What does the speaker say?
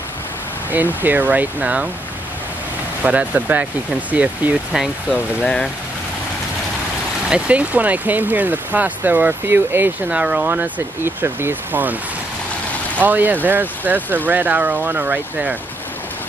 In here right now, but at the back you can see a few tanks over there. I think when I came here in the past there were a few Asian arowanas in each of these ponds. Oh yeah, there's a red arowana right there.